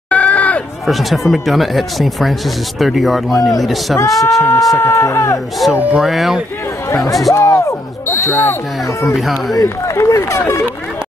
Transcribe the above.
First and 10 for McDonogh at St. Francis' 30-yard line. They lead at 7-6 here in the second quarter. Here, So Brown bounces off and is dragged down from behind.